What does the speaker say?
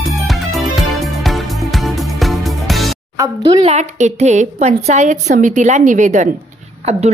अब्दुल लाट येथे पंचायत समितीला निवेदन. अब्दुल.